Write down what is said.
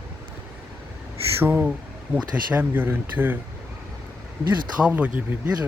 Şu muhteşem görüntü bir tablo gibi, bir